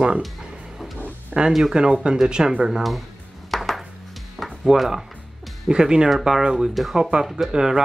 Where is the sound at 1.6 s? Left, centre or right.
Centre.